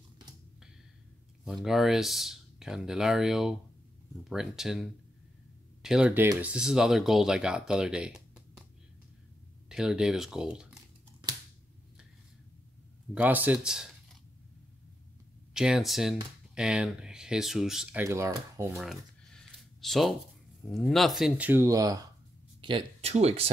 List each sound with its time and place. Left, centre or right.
1.4 s speech: centre
9.7 s speech: centre
13.1 s speech: centre
15.5 s speech: centre
18.8 s a sound: centre
20.6 s speech: centre; by 23.5 s right